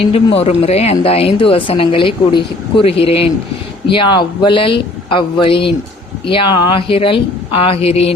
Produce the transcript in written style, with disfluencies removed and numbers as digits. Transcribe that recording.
மீண்டும் ஒரு முறை அந்த 5 வசனங்களை கூறுகிறேன். யா அவ்வலல் அவ்வலீன், யா ஆஹிரல் ஆஹிரீன்.